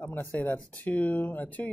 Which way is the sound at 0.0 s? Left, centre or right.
Left.